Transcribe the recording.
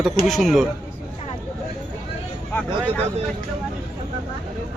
তো খুবই সুন্দর।